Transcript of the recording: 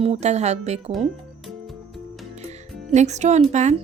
ಸ್ಮೂತಾಗಿ ಆಗಬೇಕು. ನೆಕ್ಸ್ಟು ಒಂದು ಪ್ಯಾನ್.